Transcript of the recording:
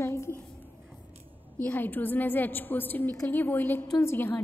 जाएगी। ये hydrogen as H positive निकल गई, वो इलेक्ट्रॉन्स यहाँ।